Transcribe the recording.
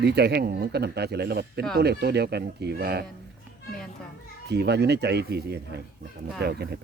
ดีใจแห้งเหมือนกับน้ำตาสิไหลแล้วว่าเป็นตัวเลขตัวเดียวกันที่ว่า แม่นแม่นจ้ะ ที่ว่าอยู่ในใจที่สิเฮ็ดให้นะครับน้องแต้วเขียนให้